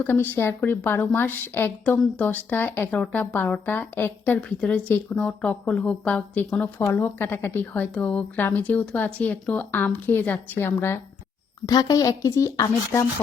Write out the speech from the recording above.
আমি শেয়ার করি 12 মাস একদম 10টা 11টা 12টা 1টার ভিতরে যে কোনো টকফল হোক বা যে কোনো ফল হোক কাটাকাটি হয়। তো গ্রামে যেহেতু আছি একটু আম খেয়ে যাচ্ছি আমরা। ঢাকায় 1 কেজি আমের দাম।